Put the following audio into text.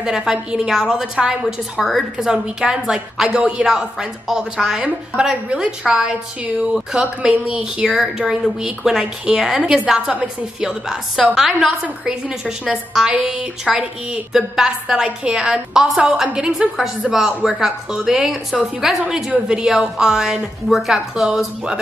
Than if I'm eating out all the time, which is hard because on weekends, like I go eat out with friends all the time. But I really try to cook mainly here during the week when I can, because that's what makes me feel the best. So I'm not some crazy nutritionist. I try to eat the best that I can. Also, I'm getting some questions about workout clothing. So if you guys want me to do a video on workout clothes, whether